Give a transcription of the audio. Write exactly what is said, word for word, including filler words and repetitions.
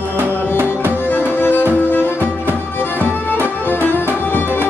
(no speech)